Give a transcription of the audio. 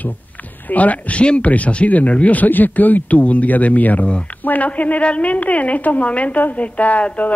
Sí. Ahora, siempre es así de nervioso. Dices que hoy tuvo un día de mierda. Bueno, generalmente en estos momentos está todo